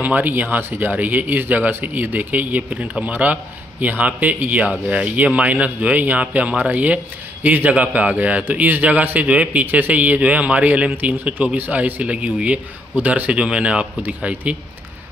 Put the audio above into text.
हमारी यहाँ से जा रही है, इस जगह से। ये देखें, ये प्रिंट हमारा यहाँ पे ये आ गया है। ये माइनस जो है यहाँ पे हमारा ये इस जगह पे आ गया है। तो इस जगह से जो है पीछे से ये जो है हमारी LM324 IC लगी हुई है, उधर से जो मैंने आपको दिखाई थी।